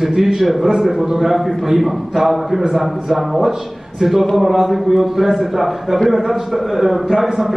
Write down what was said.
Se tiče vrste fotografije, pa imam. Ta, na primjer, za noć se totalno razlikuje od preseta. Na primjer, znate šta, pravio sam